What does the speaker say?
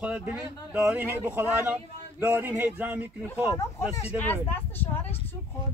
خودت ببین داریم هی به خدا الان داریم هی جمع می‌کنیم. خب رسیده از دست شوهرش چوب خورده.